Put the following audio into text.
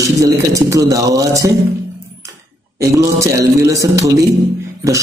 জালিকার চিত্র দেওয়া আছে। এগুলো হচ্ছে অ্যালভিওলাসের থলি, এটা।